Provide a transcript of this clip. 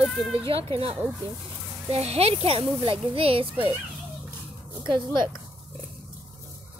Open. The jaw cannot open. The head can't move like this, but because look.